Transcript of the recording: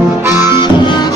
(no speech)